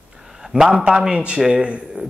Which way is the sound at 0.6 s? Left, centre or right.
Centre.